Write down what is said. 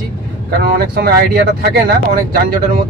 কারণ অনেক সময় আইডিয়াটা থাকে না, অনেক যানজটের মধ্যে।